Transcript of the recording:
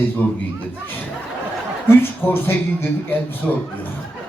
Zor giydirdik. Üç korse giydirdik, elbise olmuyor.